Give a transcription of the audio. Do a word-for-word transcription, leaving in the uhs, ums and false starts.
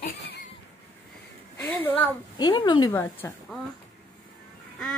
Ini belum. Ini belum dibaca. Oh.